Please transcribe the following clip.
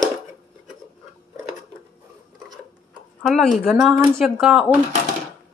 Hala, giganahan siya kaon.